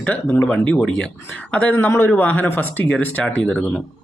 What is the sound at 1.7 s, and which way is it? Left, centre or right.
Speech, left.